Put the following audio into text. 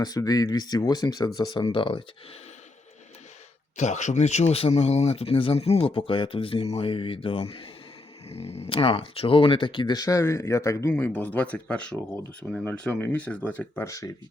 Сюди і 280 засандалить. Так, щоб нічого, саме головне, тут не замкнуло, поки я тут знімаю відео. А, чого вони такі дешеві? Я так думаю, бо з 21-го году. Вони 07 місяць, 21 рік.